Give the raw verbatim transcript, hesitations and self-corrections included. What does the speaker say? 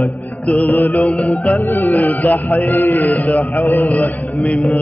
تظلم قلب ضحية حبك من.